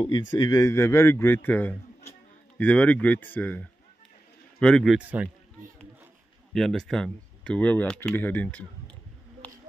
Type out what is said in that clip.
It's a very great sign. You understand? To where we're actually heading to.